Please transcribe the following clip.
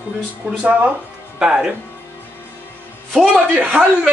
Hvor du sa jeg var? Bærum. Få meg til helvete!